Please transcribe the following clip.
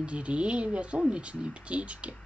Деревья, солнечные птички.